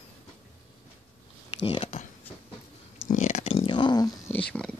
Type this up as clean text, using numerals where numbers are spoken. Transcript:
Yeah. Yeah, I know. Here's my.